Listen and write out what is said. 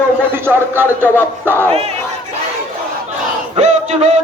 মোদী সরকার জবাব দাও। রোজ রোজ।